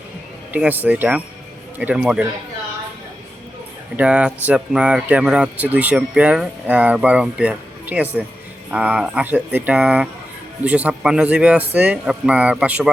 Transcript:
ঠিক আছে। এটার মডেল, এটা হচ্ছে আপনার ক্যামেরা হচ্ছে 200 অ্যাম্পিয়ার আর 12 অ্যাম্পিয়ার, ঠিক আছে। আর এটা 256 জিবি আছে আপনার 512।